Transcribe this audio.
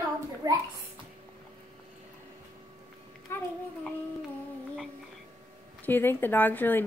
All the rest. Do you think the dogs really